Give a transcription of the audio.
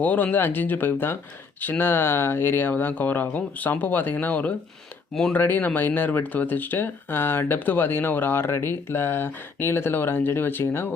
போர் வந்து 5 inch pipe தான், சின்ன ஏரியாவை தான் கவர் ஆகும். சம்பு பார்த்தீங்கன்னா ஒரு 3 அடி நம்ம இன்னர் விட்த் வச்சுட்டு, டெப்த்து பார்த்தீங்கன்னா ஒரு 6 அடி, இல்லை நீளத்தில் ஒரு 5 அடி வச்சிங்கன்னா.